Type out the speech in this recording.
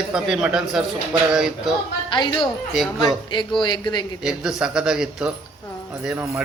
ಪಪ್ಪಿ, mutton sir super ಆಗಿತ್ತು. ಇದು. Egg. Egg, ಎಗ್ಗದ ಹೆಂಗಿತ್ತು? ಎಗ್ದು ಸಖತ್ತಾಗಿತ್ತು. ಅದೇನೋ ಮಾಡಿ.